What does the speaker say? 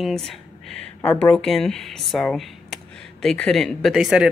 Things are broken, so they couldn't, but they said it.